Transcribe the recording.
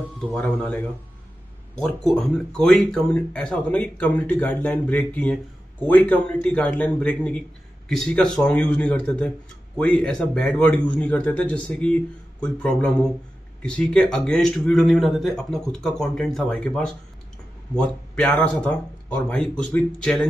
दोबारा बना लेगा। और हम कोई ऐसा होता ना कि community guideline break की है, कोई community guideline break नहीं की, किसी का सॉन्ग यूज़ नहीं करते थे, कोई ऐसा bad word use नहीं करते थे जिससे कि कोई प्रॉब्लम हो, किसी के अगेंस्ट वीडियो नहीं बनाते थे, अपना खुद का कंटेंट था भाई के पास, बहुत प्यारा सा था। और भाई उस भी चैलेंज।